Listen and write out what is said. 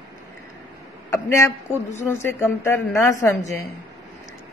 अपने आप को दूसरों से कमतर ना समझें।